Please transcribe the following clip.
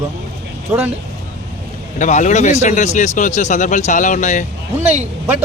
చూడండి. అంటే వాళ్ళు కూడా వెస్ట్రన్ డ్రెస్లు వేసుకొని వచ్చే సందర్భాలు చాలా ఉన్నాయి. ఉన్నాయి, బట్.